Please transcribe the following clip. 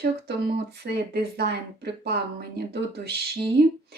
Тому цей дизайн припав мені до душі.